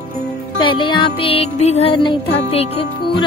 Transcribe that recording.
पहले यहाँ पे एक भी घर नहीं था, देखिए पूरा।